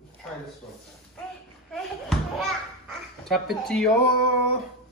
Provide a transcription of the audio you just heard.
Try this one. Tapatio.